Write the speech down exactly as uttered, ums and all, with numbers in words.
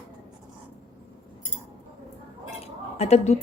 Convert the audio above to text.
आता दूध.